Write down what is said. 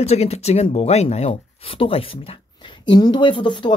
적인 특징은 뭐가 있나요? 수도가 있습니다. 인도에서도 수도가